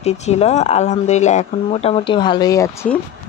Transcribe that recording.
ছিল। আলহামদুলিল্লাহ এখন মোটামুটি ভালোই আছি।